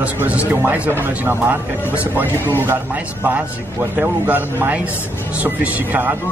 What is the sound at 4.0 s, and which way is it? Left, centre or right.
Speech, right.